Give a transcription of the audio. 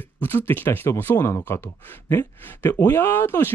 移ってきた人もそうなのかと。ね。で、親の